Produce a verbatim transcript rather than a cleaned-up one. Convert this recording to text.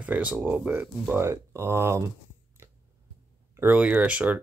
Face a little bit, but um, earlier I started.